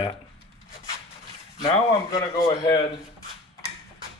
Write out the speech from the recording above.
Now I'm going to go ahead.